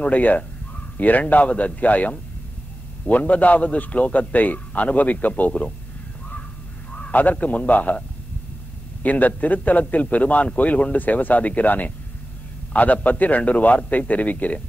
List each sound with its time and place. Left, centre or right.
0.0 s a man's voice: left
6.9 s a man's voice: left
9.0 s a man's voice: left